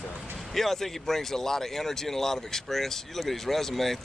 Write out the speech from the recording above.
Yeah, I think he brings a lot of energy and a lot of experience. You look at his resume,